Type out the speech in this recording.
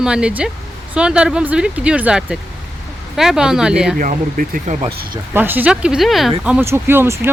Anneciğim. Sonra da arabamızı binip gidiyoruz artık. Ver Banu Ali'ye. Hadi binelim, yağmur bir tekrar başlayacak. Başlayacak gibi değil mi? Evet. Ama çok iyi olmuş biliyor.